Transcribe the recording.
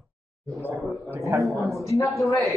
Denucleare.